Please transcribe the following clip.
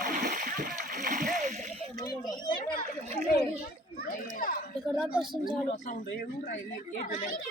ఇక్కడ దాకా వస్తుంది చాలు.